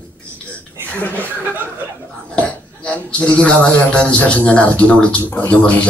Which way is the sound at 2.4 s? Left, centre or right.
Centre.